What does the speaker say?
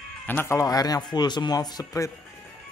Enak kalau airnya full semua Sprite.